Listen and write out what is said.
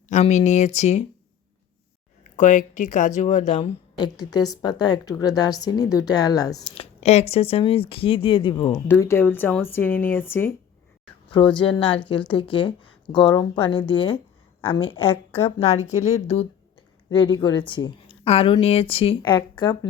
আমি নিয়েছি কয়েকটি কাজু বাদাম, একটি তেজপাতা, এক টুকরো দারচিনি, দুইটা এলাচ, 1 চা চামচ ঘি দিয়ে দিব। 2 টেবিল চামচ চিনি নিয়েছি। ফ্রোজেন নারকেল থেকে গরম পানি দিয়ে আমি 1 কাপ নারকেলের দুধ রেডি করেছি। আরও নিয়েছি 1 কাপ।